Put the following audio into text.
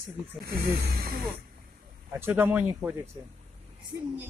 Сидите здесь. А что домой не ходите? Сын мне.